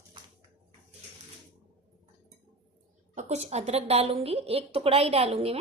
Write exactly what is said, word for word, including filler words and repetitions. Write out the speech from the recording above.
और कुछ अदरक डालूंगी, एक टुकड़ा ही डालूंगी मैं।